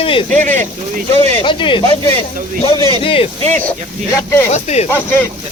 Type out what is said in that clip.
23, 24, 25, 25, 26, 30, 30, 31, 35. 35.